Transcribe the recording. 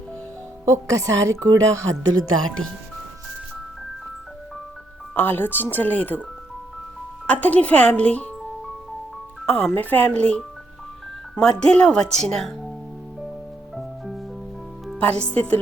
ఒక్కసారి కూడా హద్దులు దాటి ఆలోచించలేదు. అతని ఫ్యామిలీ, ఆమె ఫ్యామిలీ మధ్యలో వచ్చిన పరిస్థితులు.